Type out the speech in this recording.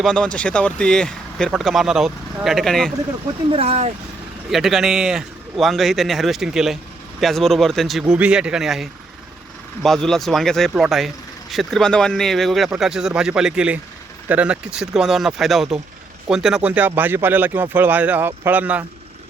बांधवांच्या शेतावरती फेरफटका मारणार आहोत. या ठिकाणी आपल्याकडे कोथिंबीर आहे. या ठिकाणी वांगही त्यांनी हार्वेस्टिंग केलं आहे. त्याचबरोबर त्यांची गोबीही या ठिकाणी आहे. बाजूलाच वांग्याचाही प्लॉट आहे. शेतकरी बांधवांनी वेगवेगळ्या प्रकारचे जर भाजीपाले केले तर नक्कीच शेतकरी बांधवांना फायदा होतो. कोणत्या ना कोणत्या भाजीपाल्याला किंवा फळांना.